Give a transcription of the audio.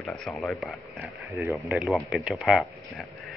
ละ200 บาทนะฮะให้โยมได้ร่วมเป็นเจ้าภาพนะฮะ